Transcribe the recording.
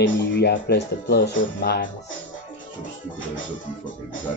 You gotta press the plus or the minus. So stupid ass up, you fucking.